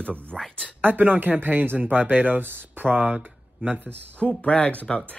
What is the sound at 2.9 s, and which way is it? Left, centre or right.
Speech, right.